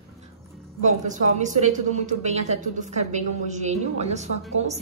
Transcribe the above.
Bom, pessoal, misturei tudo muito bem até tudo ficar bem homogêneo. Olha só a